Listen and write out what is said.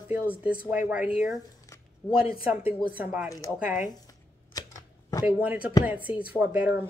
Feels this way right here wanted something with somebody, okay? They wanted to plant seeds for a better and